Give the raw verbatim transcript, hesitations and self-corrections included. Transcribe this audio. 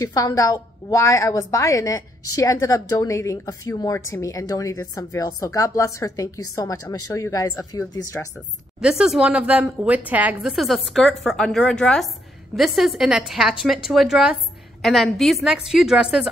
She found out why I was buying it. She ended up donating a few more to me and donated some veils. So God bless her. Thank you so much. I'm gonna show you guys a few of these dresses. This is one of them with tags. This is a skirt for under a dress. This is an attachment to a dress. And then these next few dresses